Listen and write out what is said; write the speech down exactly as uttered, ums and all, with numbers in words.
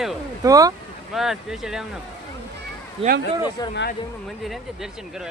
તો બસ સ્પેશિયલ એમનો એમ તો રત્નેશ્વર મહાદેવનું મંદિર એમ છે, દર્શન કરવા.